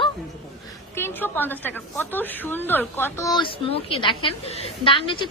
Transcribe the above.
350 টাকা। কত সুন্দর, কত স্মোকি দেখেন। দাম দিচ্ছি।